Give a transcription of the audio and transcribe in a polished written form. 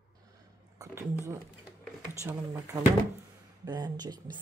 Kutumuzu açalım bakalım. Beğenecek misin?